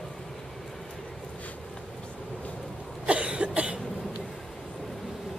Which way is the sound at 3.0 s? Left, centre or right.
Right.